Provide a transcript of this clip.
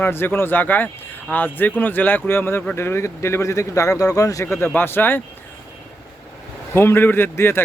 যে কোনো জায়গায় আর যে কোনো জেলায় কুরিয়ার মাধ্যমে ডেলিভারি দিতে ঢাকার দরকার, সেক্ষেত্রে বাসায় হোম ডেলিভারি দিয়ে থাকে।